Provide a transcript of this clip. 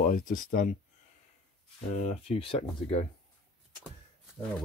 What I've just done a few seconds ago. Oh.